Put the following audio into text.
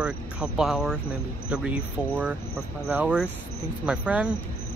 For a couple hours, maybe 3, 4, or 5 hours. Thanks to my friend.